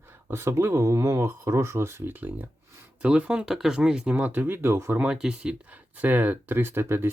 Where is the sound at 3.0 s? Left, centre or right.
Centre.